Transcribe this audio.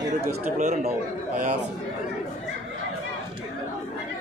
ഒരു guest player ഉണ്ടാവും, ഫയാസ്.